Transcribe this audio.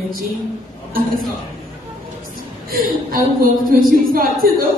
Energy. I loved what you brought to the